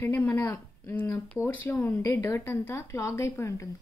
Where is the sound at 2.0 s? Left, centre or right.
Left.